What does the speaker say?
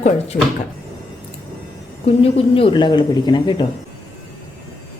കുഴച്ച് കൊടുക്കാം. കുഞ്ഞു കുഞ്ഞു ഉരുളകൾ പിടിക്കണം കേട്ടോ.